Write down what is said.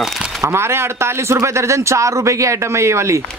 हमारे 48 रुपए दर्जन, 4 रुपए की आइटम है ये वाली।